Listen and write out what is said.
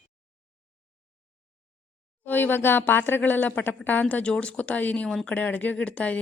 So ಇವಾಗ ಪಾತ್ರೆಗಳೆಲ್ಲ ಪಟ ಪಟ ಅಂತ ಜೋಡಿಸ್ಕೊತಾ ಇದ್ದೀನಿ. ಒಂದು ಕಡೆ ಅಡುಗೆಗೆ ಇಡ್ತಾ ಇದ್ದೀನಿ.